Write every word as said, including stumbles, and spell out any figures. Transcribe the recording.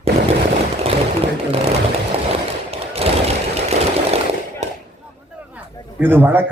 இது வழக்கு.